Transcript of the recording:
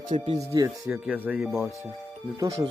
Це піздець, як я заїбався. Не то, що.